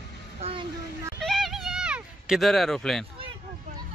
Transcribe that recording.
किधर है एरोप्लेन?